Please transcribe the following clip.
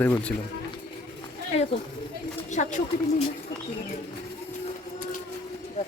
বলছিলাম। এরকম 700 নির্মাণ করছিল।